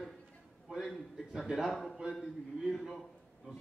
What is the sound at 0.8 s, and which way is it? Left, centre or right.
Speech, centre.